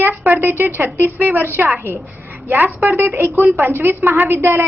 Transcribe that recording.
या स्पर्धेचे 36वे वर्ष आहे. या स्पर्धेत एकूण 25 महाविद्यालय.